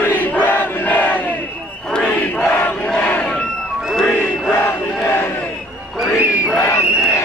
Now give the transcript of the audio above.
Free Bradley Manning! Free Bradley Manning! Free Bradley Manning! Free Bradley Manning!